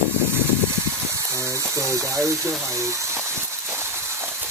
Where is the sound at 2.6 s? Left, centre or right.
Right.